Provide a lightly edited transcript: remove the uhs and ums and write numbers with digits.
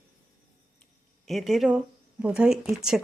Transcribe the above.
এদেরও বোধহয় ইচ্ছে।